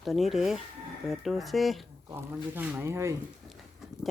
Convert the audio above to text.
ตัวนี้เด้เปิดดูซิ กล่องมันอยู่ทางไหนเฮ้ย